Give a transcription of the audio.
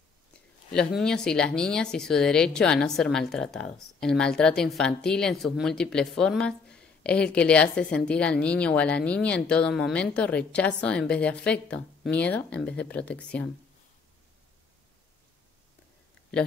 Los niños y las niñas y su derecho a no ser maltratados. El maltrato infantil en sus múltiples formas es el que le hace sentir al niño o a la niña en todo momento rechazo en vez de afecto, miedo en vez de protección. Los